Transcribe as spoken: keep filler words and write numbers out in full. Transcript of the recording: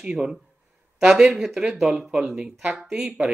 হন, তাদের ভেতরে দলফল নেই, থাকতেই পারে।